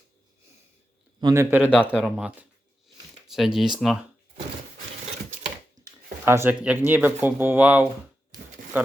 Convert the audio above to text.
Ну, не передати аромат. Це дійсно. Аж як ніби побував.